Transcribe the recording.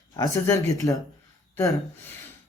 असं जर घेतलं तर.